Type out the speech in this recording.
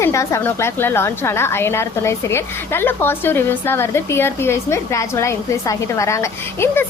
ரீசெண்டாக 7 o'clockல லான்ச் ஆன ஐயனார் துணை சீரியல் நல்ல பாசிட்டிவ் ரிவ்யூஸ்லாம் வருது. டிஆர்பி வைஸ்மே கிராஜுவலாக இன்க்ரீஸ் ஆகிட்டு வராங்க. இந்த